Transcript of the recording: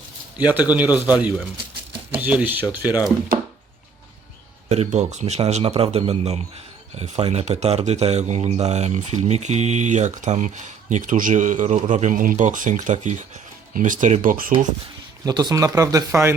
Ja tego nie rozwaliłem. Widzieliście, otwierałem. Mystery box. Myślałem, że naprawdę będą fajne petardy, tak jak oglądałem filmiki, jak tam niektórzy robią unboxing takich mystery boxów. No to są naprawdę fajne.